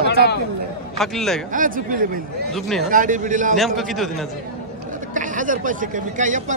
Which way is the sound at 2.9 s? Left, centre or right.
Right.